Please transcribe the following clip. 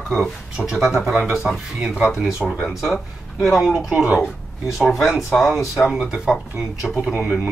Societatea Pela Invest ar fi intrat în insolvență, nu era un lucru rău. Insolvența înseamnă, de fapt, începutul unui